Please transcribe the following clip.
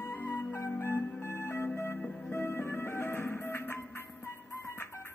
(no speech)